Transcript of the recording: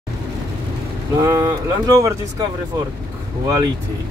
Land Rover Discovery for Quality.